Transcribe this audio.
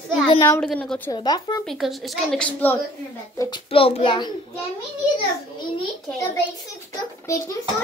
And then now we're gonna go to the bathroom because it's gonna explode. Explode, blah. Then we need a mini, the basic baking soda.